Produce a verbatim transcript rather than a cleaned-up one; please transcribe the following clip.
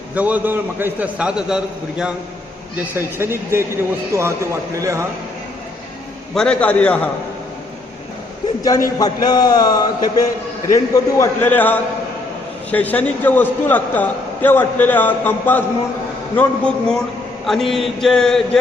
जवळ जवळ म्हाका दिसता सात हजार भुरग्यांक जे शैक्षणीक जे कितें वस्तू आहा त्यो वांटलेल्यो आहा. बरें कार्य आहा. तेंच्यांनी फाटल्या खेपे रेनकोटूय वांटलेले आहात. शैक्षणीक जे वस्तू लागता ते वांटलेले आहा, कंपास म्हूण, नोटबूक म्हूण आनी जे जे.